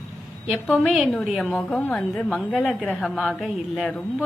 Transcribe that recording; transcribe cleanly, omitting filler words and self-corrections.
எப்பவுமே என்னுடைய முகம் வந்து மங்கள கிரகமாக இல்லை, ரொம்ப.